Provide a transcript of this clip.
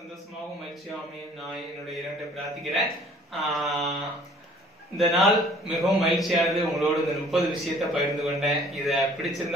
சந்தோஷமாகவும் மகிழ்ச்சியாகவும் நான் என்னுடைய இறைவனை பிரார்த்திக்கிறேன். இந்த நாள் மிகவும் மகிழ்ச்சியானது. உங்களோடு இந்த 30 விஷயத்தை பகிர்ந்து கொண்டேன். இதை பிடிச்சிருந்தா.